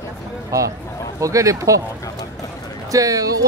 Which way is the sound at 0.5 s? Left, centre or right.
Right.